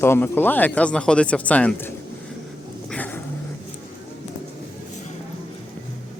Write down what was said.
Миколая, яка знаходиться в центрі.